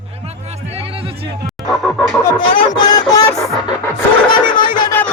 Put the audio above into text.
তো বরণ করার পর সুরবানি ময়দানে।